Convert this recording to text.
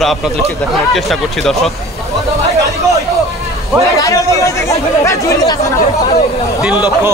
আপনাদেরকে দেখানোর চেষ্টা করছি দর্শক। 3 লক্ষ।